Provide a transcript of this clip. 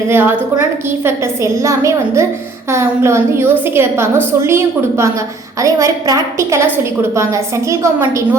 அதுக்குண்டான key factors எல்லாமே வந்து உங்களை வந்து யோசிக்க வைப்பாங்க, சொல்லியும் கொடுப்பாங்க. அதே மாதிரி ப்ராக்டிக்கலாக சொல்லி கொடுப்பாங்க. Central government.